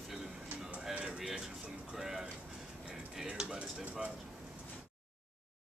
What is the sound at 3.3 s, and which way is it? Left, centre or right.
Speech, centre.